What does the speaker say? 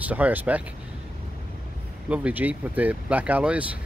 It's the higher spec. Lovely Jeep with the black alloys.